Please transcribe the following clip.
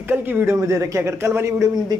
कल की वीडियो में दे रखी है। अगर कल वाली वीडियो भी नहीं देखी।